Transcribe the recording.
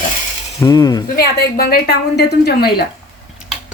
तुम्ही आता एक बंगाई टांगून द्या तुमच्या महिला.